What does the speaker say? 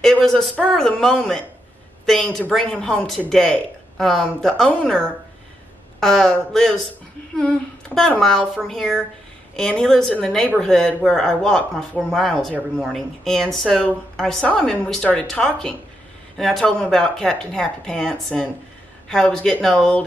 It was a spur of the moment thing to bring him home today. The owner lives about a mile from here, and he lives in the neighborhood where I walk my 4 miles every morning. And so I saw him and we started talking, and I told him about Captain Happypants and how he was getting old.